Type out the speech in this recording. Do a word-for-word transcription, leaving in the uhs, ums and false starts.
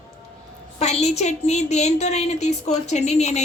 పల్లీ చట్నీ దేనితోనైనా తీసుకోవచ్చండి. నేను.